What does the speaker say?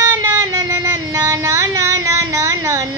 ना ना ना ना ना ना ना ना ना।